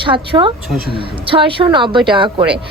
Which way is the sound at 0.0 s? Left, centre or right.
Centre.